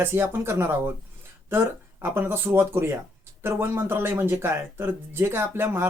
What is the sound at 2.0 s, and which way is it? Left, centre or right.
Speech, right.